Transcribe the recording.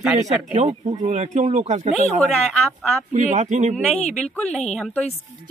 ऐसा क्यों फूट हो रहा है, क्यों लोग नहीं हो रहा है? आप बात ही नहीं, बिल्कुल नहीं। हम तो इस